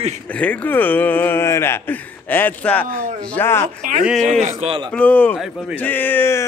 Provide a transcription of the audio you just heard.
Segura! Essa já explodiu! Aí, família.